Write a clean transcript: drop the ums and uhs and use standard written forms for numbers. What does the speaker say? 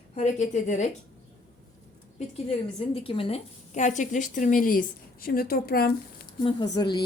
Hareket ederek bitkilerimizin dikimini gerçekleştirmeliyiz. Şimdi toprağımı hazırlayayım.